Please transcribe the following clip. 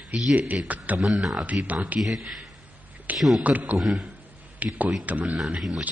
ये एक तमन्ना अभी बाकी है, क्यों कर कहूं कि कोई तमन्ना नहीं मुझे।